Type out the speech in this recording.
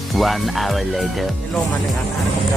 One hour later. ได้ร่มมาหนึ่งอันนะผมจะ